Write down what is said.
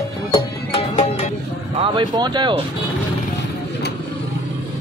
हाँ भाई, पहुंच आए हो?